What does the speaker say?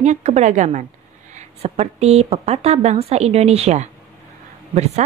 Keberagaman, seperti pepatah bangsa Indonesia, bersatu.